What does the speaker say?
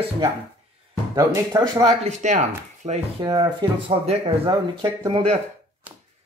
Moaken. Daut nich too schrakjlich denn. Veleicht Viedel Zoll dikj ooda soo. Nu kjikjt mol dit.